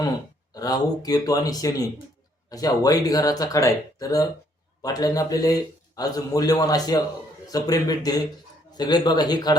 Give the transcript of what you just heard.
राहू, केतू आणि शनी अशा वाईट घराचा खडा आहे. तर पाटलांनी आपल्याला आज मौल्यवान अशी सप्रेम भेट दिली. सगळ्यात बघा, ही खडा.